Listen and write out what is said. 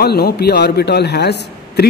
All know p orbital has three.